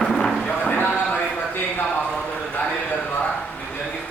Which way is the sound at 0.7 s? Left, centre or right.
Left.